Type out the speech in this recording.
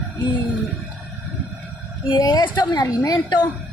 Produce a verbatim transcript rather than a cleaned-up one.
Y, y de esto me alimento.